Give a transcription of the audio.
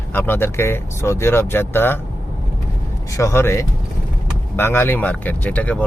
আপনাদেরকে সৌদি আরব জেদ্দা শহরে বাঙালি মার্কেট, যেটাকে বলা